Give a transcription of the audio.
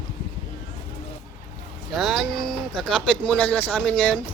Yan, kakapit muna sila sa amin ngayon.